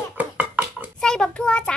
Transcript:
ใส่บักถั่วจ้า